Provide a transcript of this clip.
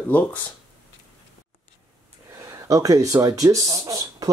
It looks. Okay, so I just